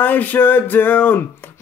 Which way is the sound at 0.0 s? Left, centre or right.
Left.